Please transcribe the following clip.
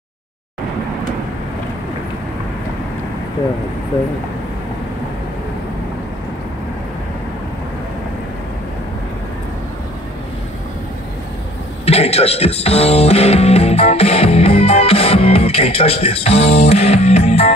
Так, так. You can't touch this. You can't touch this.